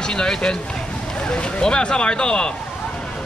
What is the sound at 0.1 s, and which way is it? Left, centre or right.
Speech, left.